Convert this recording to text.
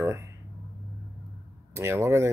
Yeah, longer than.